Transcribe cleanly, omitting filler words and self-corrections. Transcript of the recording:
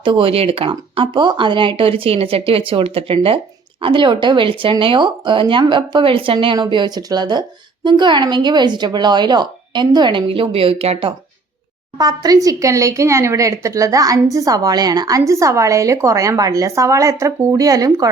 കോരിയെടുക്കണം. അപ്പോൾ അതിനായിട്ട് ഒരു ചീനച്ചട്ടി വെച്ച് കൊടുത്തിട്ടുണ്ട്. അതിലോട്ട് വെളിച്ചെണ്ണയോ, ഞാൻ ഇപ്പോൾ വെളിച്ചെണ്ണയാണ് ഉപയോഗിച്ചിട്ടുള്ളത്. നിങ്ങൾക്ക് വേണമെങ്കിൽ വെജിറ്റബിൾ ഓയിലോ എന്ത് വേണമെങ്കിലും ഉപയോഗിക്കാം കേട്ടോ. അപ്പം അത്രയും ചിക്കനിലേക്ക് ഞാനിവിടെ എടുത്തിട്ടുള്ളത് 5 സവാളയാണ്. 5 സവാളയിൽ കുറയാൻ പാടില്ല. സവാള എത്ര കൂടിയാലും